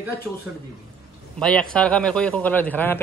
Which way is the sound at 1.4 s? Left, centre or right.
Centre.